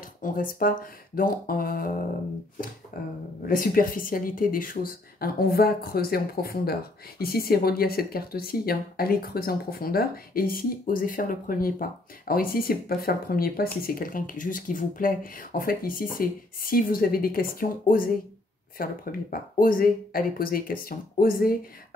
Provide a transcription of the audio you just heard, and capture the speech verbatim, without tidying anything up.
On reste pas dans euh, euh, la superficialité des choses. Hein. On va creuser en profondeur. Ici, c'est relié à cette carte aussi, hein. Aller creuser en profondeur. Et ici, oser faire le premier pas. Alors ici, c'est pas faire le premier pas si c'est quelqu'un qui, juste qui vous plaît. En fait, ici, c'est si vous avez des questions, osez faire le premier pas. Osez aller poser des questions. Osez.